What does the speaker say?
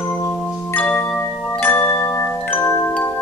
(no speech)